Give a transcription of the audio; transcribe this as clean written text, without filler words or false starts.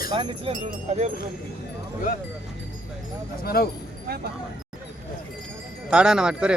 తాడాన పట్టుకోరే.